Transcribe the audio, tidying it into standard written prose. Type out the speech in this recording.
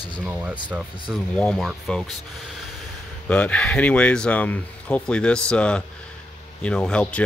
And all that stuff. This isn't Walmart, folks. But anyways, hopefully this you know, helped you.